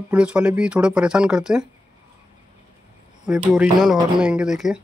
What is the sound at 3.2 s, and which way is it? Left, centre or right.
Speech, centre.